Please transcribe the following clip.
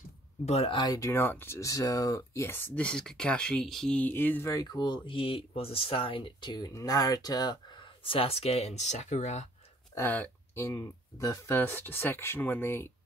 But I do not, so yes, this is Kakashi. He is very cool. He was assigned to Naruto, Sasuke, and Sakura in the first section when they